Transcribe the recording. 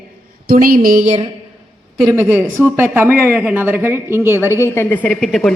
துணை மேயர் திருமிகு சூப்ப தமிழழகன் அவர்கள் இங்கே வருகை தந்து சிறப்பித்துக் கொண்டு.